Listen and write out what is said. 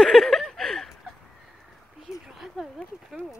You can drive though, that'd be cool.